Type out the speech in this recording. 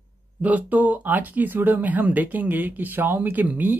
दोस्तों, आज की इस वीडियो में हम देखेंगे कि Xiaomi के Mi